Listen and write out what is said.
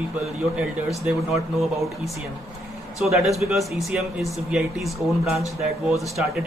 People, your elders, they would not know about ECM. So that is because ECM is VIT's own branch that was started.